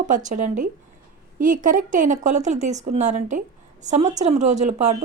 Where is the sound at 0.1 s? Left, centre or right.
Right.